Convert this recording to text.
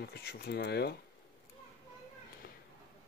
كما كتشوفوا معايا.